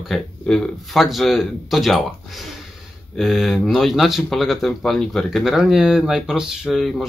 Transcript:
Okej. Fakt, że to działa. No i na czym polega ten palnik Wery? Generalnie najprostszej można